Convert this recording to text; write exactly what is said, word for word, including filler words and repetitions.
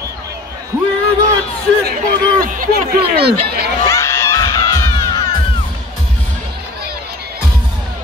Clear that shit, motherfucker!